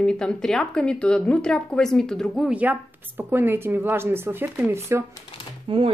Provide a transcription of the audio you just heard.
Там тряпками, то одну тряпку возьми, то другую. Я спокойно этими влажными салфетками все мою.